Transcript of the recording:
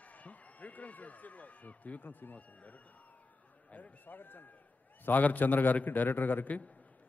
త్రివిక్రమ్ శ్రీనివాసరావు, సాగర్ చంద్ర గారికి, డైరెక్టర్ గారికి.